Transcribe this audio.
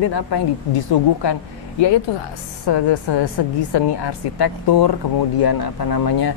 Apa yang disuguhkan, yaitu segi seni arsitektur, kemudian apa namanya.